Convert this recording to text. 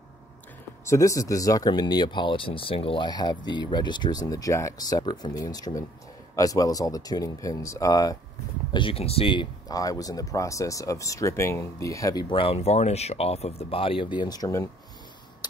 So this is the Zuckermann Neapolitan single. I have the registers and the jack separate from the instrument, as well as all the tuning pins. As you can see, I was in the process of stripping the heavy brown varnish off of the body of the instrument.